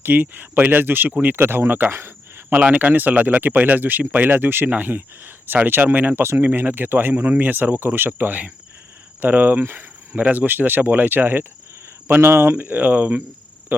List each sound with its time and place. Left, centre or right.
0.0 s speech: right
2.6 s speech: right
12.5 s speech: right